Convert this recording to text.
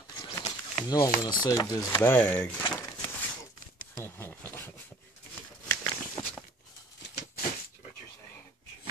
You know I'm gonna save this bag.